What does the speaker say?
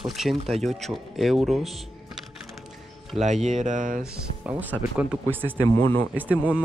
88 euros. Playeras. Vamos a ver cuánto cuesta este mono. Este mono.